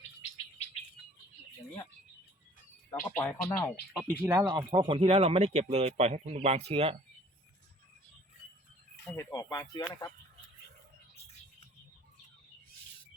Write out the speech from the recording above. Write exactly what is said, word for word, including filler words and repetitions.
อย่างเงี้ย เราก็ปล่อยให้เขาเน่าเพราะปีที่แล้วเราเอาเพราะผลที่แล้วเราไม่ได้เก็บเลยปล่อยให้คุณวางเชื้อ ให้เห็ดออกวางเชื้อนะครับ